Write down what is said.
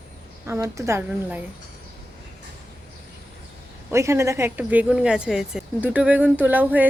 আমার তো দারুণ লাগে। ওইখানে দেখো একটা বেগুন গাছ হয়েছে, দুটো বেগুন তোলাও হয়ে।